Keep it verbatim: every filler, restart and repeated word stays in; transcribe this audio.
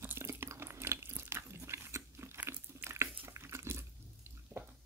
(no speech)